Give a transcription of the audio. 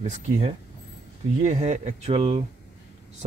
Whisky है। तो ये है एक्चुअल।